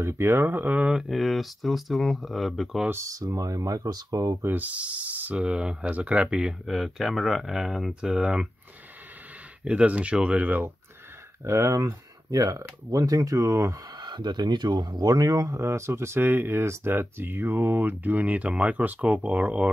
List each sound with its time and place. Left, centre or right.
0.0 s speech: right
0.7 s speech: centre
1.0 s speech: centre
3.3 s speech: right
4.6 s speech: right
9.7 s speech: right
11.4 s speech: right
11.7 s speech: right
14.9 s speech: right
15.6 s speech: right